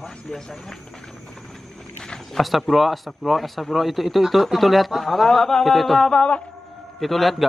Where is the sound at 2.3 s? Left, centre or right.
Centre.